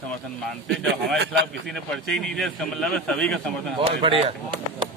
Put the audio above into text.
समर्थन मानते हैं। जब हमारे खिलाफ किसी ने पर्चे ही नहीं दिया, इसका मतलब है सभी का समर्थन। बहुत बढ़िया।